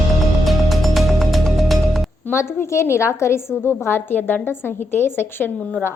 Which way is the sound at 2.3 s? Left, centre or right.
Left.